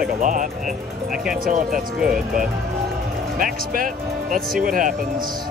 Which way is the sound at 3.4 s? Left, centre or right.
Right.